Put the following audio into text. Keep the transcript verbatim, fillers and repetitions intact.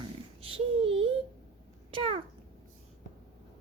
시작!